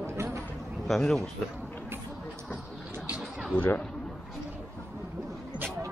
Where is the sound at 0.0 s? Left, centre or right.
Right.